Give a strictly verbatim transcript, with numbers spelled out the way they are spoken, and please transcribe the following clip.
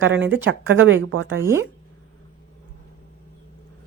అనేది చక్కగా వేగిపోతాయి.